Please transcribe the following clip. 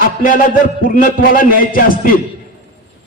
आपल्याला जर पूर्णत्वाला न्यायचे असतील.